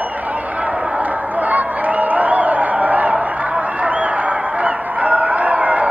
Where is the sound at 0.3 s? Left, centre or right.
Right.